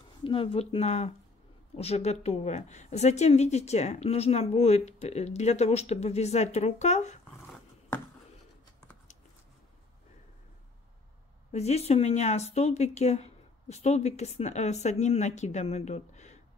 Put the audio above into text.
Ну вот на уже готовое. Затем, видите, нужно будет для того, чтобы вязать рукав, здесь у меня столбики с одним накидом идут.